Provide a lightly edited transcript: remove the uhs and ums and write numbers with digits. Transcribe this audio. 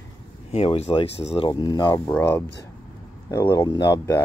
He always likes his little nub rubbed. Got a little nub back.